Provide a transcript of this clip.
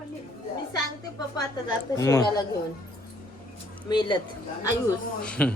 मी सांगते पप्पा, आता जातो शोराला घेऊन मेलत आयुष.